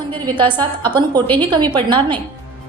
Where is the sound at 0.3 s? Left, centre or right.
Centre.